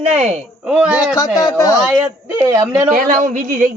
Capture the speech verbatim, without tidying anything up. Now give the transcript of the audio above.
નહીં. હું આયો જ નહીં. દેખાતા હતા. હું આયો જ નહીં. અમને નો પેલા હું બીજી જગ્યાએ.